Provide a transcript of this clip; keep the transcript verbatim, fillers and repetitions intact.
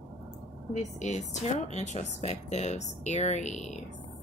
This is Tarot Introspectives Aries.